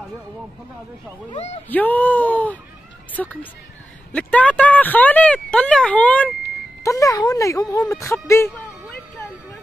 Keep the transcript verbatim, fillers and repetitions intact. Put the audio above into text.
يو امسك امسك لك، تعا تعا خالد، طلع هون، طلع هون ليقوم هون متخبي.